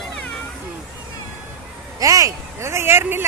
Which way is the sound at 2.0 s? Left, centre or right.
Right.